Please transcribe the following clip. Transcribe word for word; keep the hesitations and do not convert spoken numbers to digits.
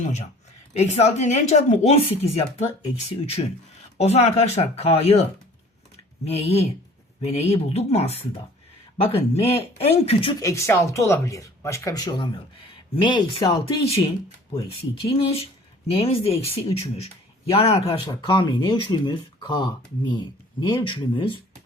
Hocam. Eksi altı n'nin çarpımı on sekiz yaptı. Eksi üçün. O zaman arkadaşlar K'yı, M'yi ve N'yi bulduk mu aslında? Bakın M en küçük eksi altı olabilir. Başka bir şey olamıyor. M eksi altı için bu eksi ikiymiş. N'miz de eksi üçmüş. Yani arkadaşlar K, M, N üçlümüz, K, M, N üçlümüz.